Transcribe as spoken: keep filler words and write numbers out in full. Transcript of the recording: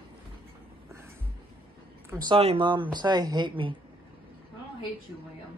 I'm sorry, Mom. I'm sorry you hate me. I don't hate you, Liam.